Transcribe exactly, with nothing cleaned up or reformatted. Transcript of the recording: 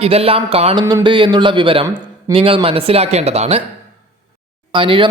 ഇതെല്ലാം കാണുന്നുണ്ട് എന്നുള്ള വിവരം നിങ്ങൾ മനസ്സിലാക്കേണ്ടതാണ്. അനിഴം.